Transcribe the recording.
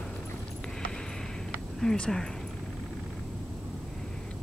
There's our